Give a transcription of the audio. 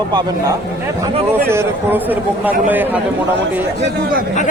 পাবেন না। ক্রোসের বকনাগুলো এই হাটে মোটামুটি।